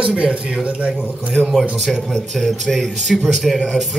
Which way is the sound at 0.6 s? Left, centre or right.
Right.